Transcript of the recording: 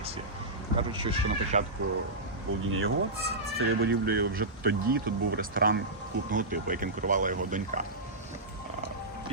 Кажуть, що на початку володіння його цією будівлею вже тоді тут був ресторан клубного типу, яким керувала його донька.